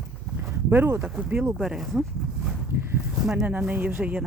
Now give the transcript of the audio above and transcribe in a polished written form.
Беру таку білу березу. У мене на неї вже є.